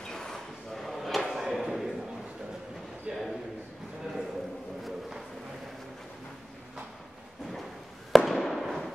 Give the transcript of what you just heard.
Yeah.